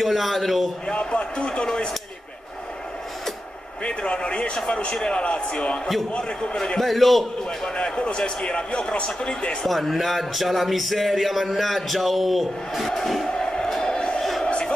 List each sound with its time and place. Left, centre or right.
0.0 s speech: centre
0.8 s speech: left
3.8 s speech: left
6.8 s speech: centre
7.6 s speech: left
9.7 s speech: centre
13.3 s a sound: centre